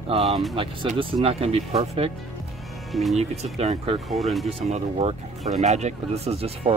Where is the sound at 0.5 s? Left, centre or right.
Right.